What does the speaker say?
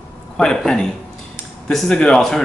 Quite a penny. This is a good alternative.